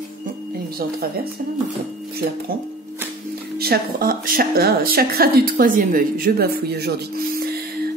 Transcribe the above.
Elle est mise en travers, celle-là, je la prends. Chakra du troisième œil. Je bafouille aujourd'hui.